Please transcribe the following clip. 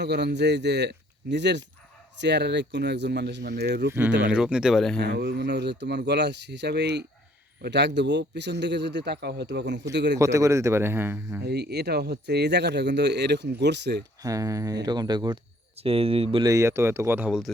করেন যে এই যে নিজের চেহারার কোনো একজন মানুষ মানে রূপ নিতে পারে। রূপ নিতে পারে, হ্যাঁ। ওই মনে হয় তোমার গলা হিসাবেই ওই ডাক দেবো, পিছন দিকে যদি তাকাও হয়তো বা কোনো ক্ষতি করে দিতে ক্ষতি করে দিতে পারে, হ্যাঁ হ্যাঁ। এই এটা হচ্ছে এই জায়গাটা কিন্তু এরকম ঘুরছে। হ্যাঁ হ্যাঁ, এরকমটা ঘটছে বলে এত এত কথা বলতে।